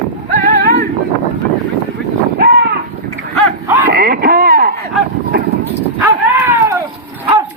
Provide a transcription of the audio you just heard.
కేక!